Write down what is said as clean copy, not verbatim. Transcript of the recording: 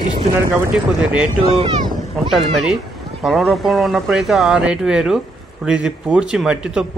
ఇస్తున్నారు కాబట్టి కొద్దిగా రేటు ఉంటుంది. మరి పొలం రూపంలో ఉన్నప్పుడైతే ఆ రేటు వేరు. ఇప్పుడు ఇది పూడ్చి మట్టితో.